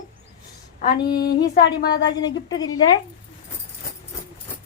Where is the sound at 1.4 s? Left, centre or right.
Left.